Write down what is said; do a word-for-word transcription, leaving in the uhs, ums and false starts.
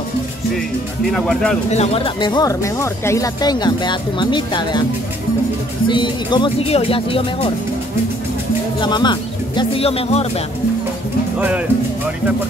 Sí, aquí en la Guardado. En la Guarda, mejor, mejor, que ahí la tengan, vea, tu mamita, vea. Sí, ¿y cómo siguió? Ya siguió mejor. La mamá, ya siguió mejor, vea. No, ya, ya. Ahorita por